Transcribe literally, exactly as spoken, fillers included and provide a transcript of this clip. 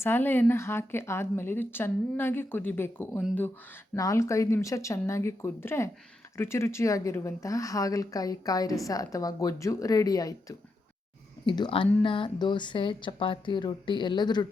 ಮಸಾಲೆಯನ್ನು ಹಾಕಿ ಆದಮೇಲೆ ಇದು ಚೆನ್ನಾಗಿ ಕುದಿಬೇಕು. ಒಂದು ನಾಲ್ಕೈದು ನಿಮಿಷ ಚೆನ್ನಾಗಿ ಕುದ್ರೆ ರುಚಿ ರುಚಿಯಾಗಿರುವಂತಹ ಹಾಗಲಕಾಯಿ ಕಾಯಿ ರಸ ಅಥವಾ ಗೊಜ್ಜು ರೆಡಿ ಆಯಿತು. ಇದು ಅನ್ನ, ದೋಸೆ, ಚಪಾತಿ, ರೊಟ್ಟಿ ಎಲ್ಲದರೊಟ್ಟಿಗೆ.